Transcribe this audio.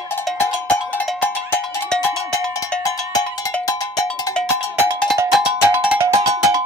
(no speech)